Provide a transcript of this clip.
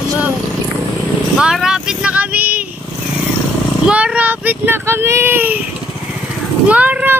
Marapit na kami! Marapit na kami! Marapit!